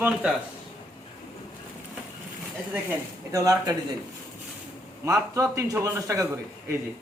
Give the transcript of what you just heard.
50। এই যে দেখেন, এটা হলো আরেকটা ডিজাইন, মাত্র 350 টাকা করে। এই যে।